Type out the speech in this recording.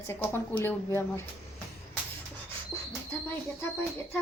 কখন কুলে উঠবে আমার। ব্যথা পাই, ব্যথা পাই, ব্যথা।